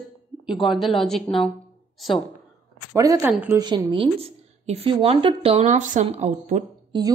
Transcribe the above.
You got the logic now. So what is the conclusion means? If you want to turn off some output, you